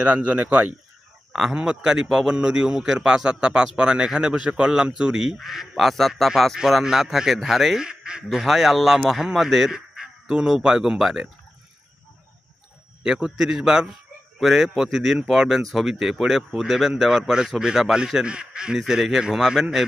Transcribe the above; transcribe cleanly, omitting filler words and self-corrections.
নিরঞ্জনে কয়, আহম্মদকারী পবন নদী অমুকের পাঁচ আত্মা পাঁচ পরাণ এখানে বসে করলাম চুরি, পাঁচ আত্মা পাঁচ পরাণ না থাকে ধারে, দোহাই আল্লাহ মোহাম্মদের তুনু পয়গম্বরের। 31 বার করে প্রতিদিন পড়বেন ছবিতে, পড়ে ফু দেবেন, দেওয়ার পরে ছবিটা বালিশের নিচে রেখে ঘুমাবেন। এই।